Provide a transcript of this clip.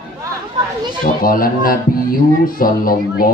Wa qala nabiyyu sallallahu.